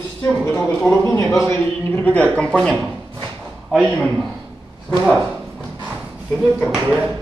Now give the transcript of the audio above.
Систему, это уравнение даже и не прибегая к компонентам, а именно сказать, что вектор B.